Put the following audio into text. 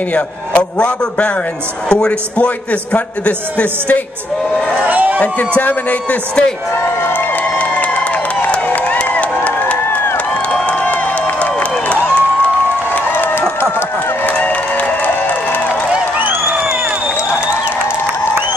Of robber barons who would exploit this state and contaminate this state.